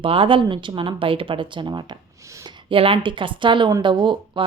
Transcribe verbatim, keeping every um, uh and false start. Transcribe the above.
బాధల నుంచి మనం బయటపడచ్చు అనమాట. ఎలాంటి కష్టాలు ఉండవు.